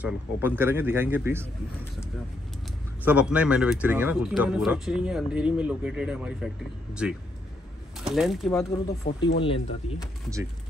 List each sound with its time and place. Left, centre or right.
0.0 s speech: centre
3.1 s speech: centre
9.1 s speech: left